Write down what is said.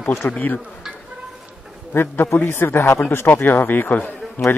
Supposed to deal with the police if they happen to stop your vehicle while.